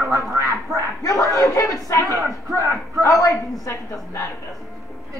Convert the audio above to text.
Crap, crap. You're lucky you came in second. Crap, crap, crap. Oh wait, being second doesn't matter, does it?